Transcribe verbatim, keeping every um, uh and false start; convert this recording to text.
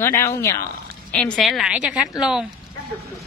Ở đâu nhỏ em sẽ lãi cho khách luôn.